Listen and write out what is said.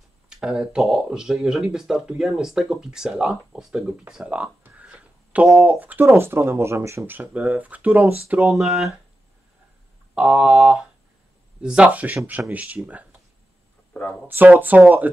to, że jeżeli wystartujemy z tego piksela, z tego piksela, to w którą stronę możemy się, w którą stronę zawsze się przemieścimy? W prawo. Co?